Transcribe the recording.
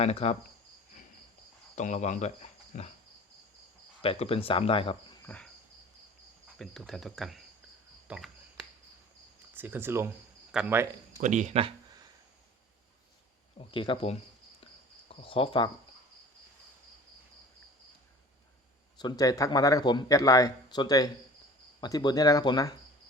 นะครับ ต้องระวังด้วยนะ8ก็เป็น3ได้ครับนะ เป็นตัวแทนตัวกัน ต้อง ซื้อขึ้นซื้อลงกันไว้ก็ดีนะ โอเคครับผม ขอฝาก สนใจทักมาได้นะครับผม add ไลน์สนใจมาที่เบอร์นี้นะครับผมนะ